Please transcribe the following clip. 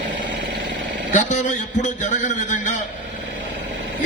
గతంలో ఎప్పుడూ జరగని విధంగా.